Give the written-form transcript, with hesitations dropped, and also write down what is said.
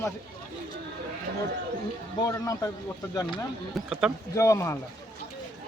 বড় নামটা অত জানি না। খতম। জবা মহালা।